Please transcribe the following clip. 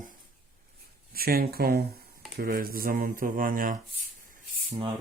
Cienką, która jest do zamontowania na